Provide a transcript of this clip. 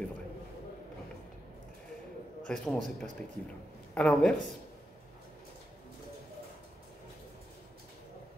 Vrai. Peu importe. Restons dans cette perspective-là. À l'inverse,